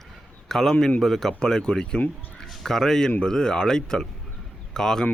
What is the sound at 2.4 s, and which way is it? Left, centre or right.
Speech, centre.